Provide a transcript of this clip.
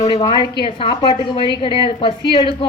வாழ்க்கைய சாப்பாட்டுக்கு வழி கிடையாது, பசி எடுக்கும்.